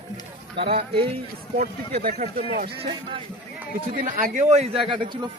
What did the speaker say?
তারা এই স্পটটিকে দেখার জন্য আসছে। কিছুদিন আগেও এই জায়গাটা ছিল।